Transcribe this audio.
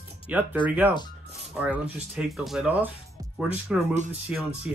Yep, there we go. All right, let's just take the lid off. We're just gonna remove the seal and see